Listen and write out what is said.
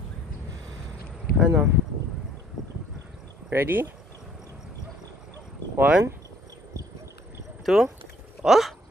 Ano? Ready? 1, 2, oh!